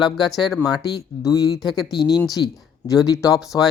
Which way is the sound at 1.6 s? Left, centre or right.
Left.